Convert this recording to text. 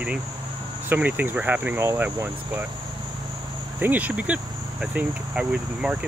So many things were happening all at once, but I think it should be good. I think I would mark it.